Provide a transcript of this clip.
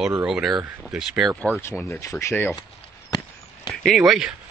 Motor over there, the spare parts one that's for sale. Anyway,